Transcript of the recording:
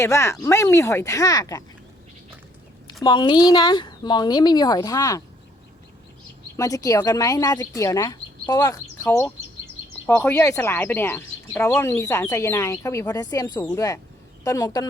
ตว่าไม่มีหอยทากอะ มองนี้นะ มองนี้ไม่มีหอยทาก มันจะเกี่ยวกันไหมน่าจะเกี่ยวนะ เพราะว่าเขา พอเขาย่อยสลายไปเนี่ย เราว่ามันมีสารไซยาไนด์เขามีโพแทสเซียมสูงด้วย ต้นมงต้น